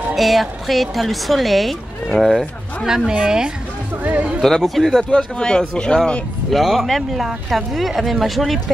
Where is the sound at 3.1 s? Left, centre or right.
Centre.